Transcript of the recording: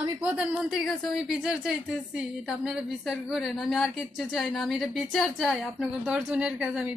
আমি প্রধানমন্ত্রীর কাছে আমি বিচার চাইতেছি, এটা আপনারা বিচার করেন। আমি আর কিচ্ছু চাই না, আমি এটা বিচার চাই আপনাদের দশজনের কাছে আমি।